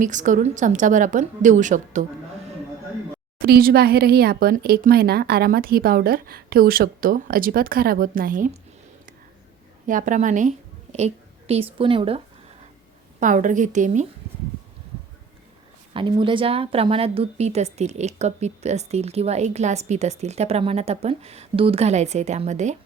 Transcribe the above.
Mix करून चमचाभर आपण देऊ शकतो. फ्रीज बाहेरही आपण एक महिना आरामात ही पावडर ठेवू शकतो, अजिबात खराब होत नाही. याप्रमाणे 1 टीस्पून एवढं पावडर घेते मी. आणि मुलं ज्या प्रमाणात दूध पित असतील, 1 कप पित असतील किंवा 1 ग्लास पित असतील, त्या प्रमाणात आपण दूध घालायचं आहे त्यामध्ये.